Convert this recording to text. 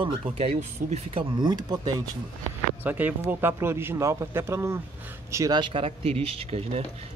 Porque aí o sub fica muito potente. Só que aí eu vou voltar pro original, até para não tirar as características, né?